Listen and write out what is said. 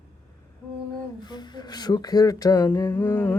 সুখের টানে।